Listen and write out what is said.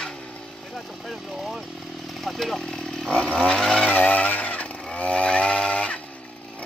Thế là trồng cây được rồi. À chưa được.